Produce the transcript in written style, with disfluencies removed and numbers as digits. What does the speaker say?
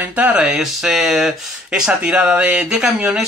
Esa tirada de camiones.